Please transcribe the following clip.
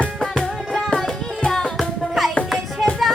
মানুষ যাইয়া খাইতে সে।